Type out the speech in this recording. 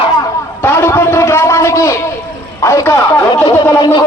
తాడిపత్రి గ్రామానికి ఆ యొక్క ఎడ్ల జతలన్నీ.